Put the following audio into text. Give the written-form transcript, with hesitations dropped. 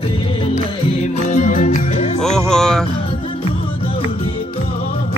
ओहो।